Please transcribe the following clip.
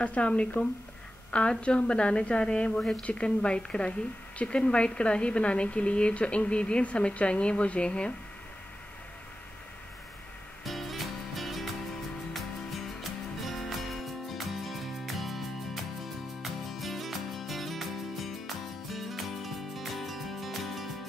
अस्सलाम वालेकुम। आज जो हम बनाने जा रहे हैं वो है चिकन वाइट कढ़ाई। चिकन वाइट कढ़ाई बनाने के लिए जो इंग्रेडिएंट्स हमें चाहिए वो ये हैं।